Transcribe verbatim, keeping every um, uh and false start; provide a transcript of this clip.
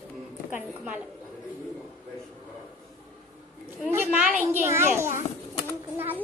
கண்ணுக்கு மேலே, இங்கே மேலே, இங்கே இங்கே. எனக்கு.